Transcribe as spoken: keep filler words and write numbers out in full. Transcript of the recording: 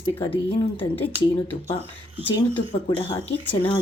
ಅದು ಏನು ಅಂತಂದರೆ ಜೇನುತುಪ್ಪ. ಜೇನುತುಪ್ಪ ಕೂಡ ಹಾಕಿ ಚೆನ್ನಾಗಿ.